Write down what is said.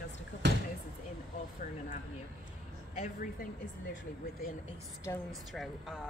Just a couple of houses in off Vernon Avenue. Everything is literally within a stone's throw.